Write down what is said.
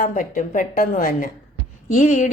പറ്റും പെട്ടെന്ന് തന്നെ. ഈ വീഡിയോ.